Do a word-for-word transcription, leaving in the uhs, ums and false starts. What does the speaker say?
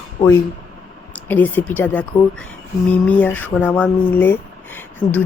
ওই রেসিপিটা দেখো, মিমি আর সোনামা মিলে দু।